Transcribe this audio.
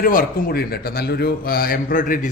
ഒരു വർക്കും കൂടി ഉണ്ട് കേട്ടോ. നല്ലൊരു എംബ്രോയിഡറി.